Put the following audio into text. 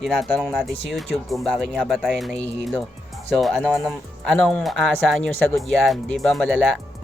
Tinatanong natin si YouTube kung bakit nga ba tayo nahihilo. So, anong aasahan nyo sagot yan? Di ba malala?